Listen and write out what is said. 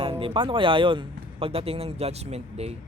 Di ba? Paano kaya yon pagdating ng Judgment Day?